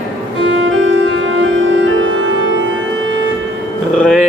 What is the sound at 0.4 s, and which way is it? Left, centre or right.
Music, right.